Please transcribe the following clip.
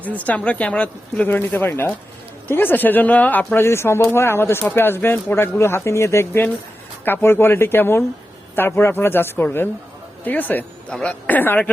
জিনিসটা আমরা ক্যামেরা তুলে ধরে নিতে পারি না, ঠিক আছে? সেজন্য আপনারা যদি সম্ভব হয় আমাদের শপে আসবেন, প্রোডাক্টগুলো হাতে নিয়ে দেখবেন, কাপড়ের কোয়ালিটি কেমন, তারপরে আপনারা জাজ করবেন, ঠিক আছে? আমরা আরেকটা।